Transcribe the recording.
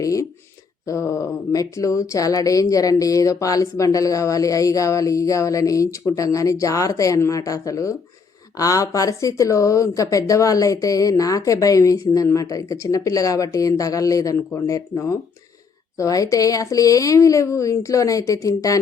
So మెట్లు చాలా danger అండి. ఏదో పాలిస్ బండలు కావాలి, అవి కావాలి, ఇవి కావాలని వేయించుకుంటాం కానీ జారుతాయి అన్నమాట అసలు. ఆ పరిస్థితిలో ఇంకా పెద్దవాళ్ళైతే నాకే భయం వేసింది అనమాట. ఇంకా చిన్నపిల్ల కాబట్టి ఏం తగలలేదు అనుకోండి ఎట్నో. సో అయితే అసలు ఏమీ లేవు ఇంట్లోనైతే తింటానికి.